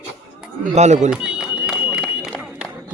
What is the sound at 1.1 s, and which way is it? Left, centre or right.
Run, centre.